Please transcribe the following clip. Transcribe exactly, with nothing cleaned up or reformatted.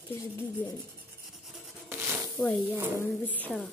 Is Gideon. Wah, iya, jangan besar.